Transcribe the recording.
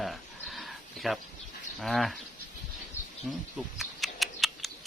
นะครับ มา ลูก